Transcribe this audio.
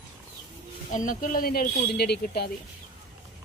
എണ്ണക്കുള്ളതിന്റെ കൂടിന്റെ അടിയിൽ കിട്ടാ മതി.